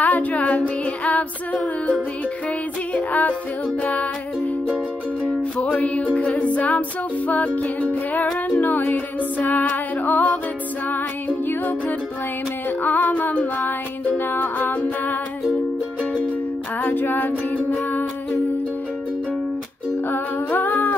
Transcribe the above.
I drive me absolutely crazy. I feel bad for you 'cause I'm so fucking paranoid inside all the time. You could blame it on my mind. Now I'm mad. I drive me mad. Oh.